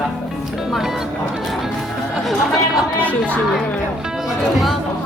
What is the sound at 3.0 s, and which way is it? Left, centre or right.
Speech, left.